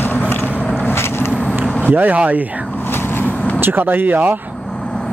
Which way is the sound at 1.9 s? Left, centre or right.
Right.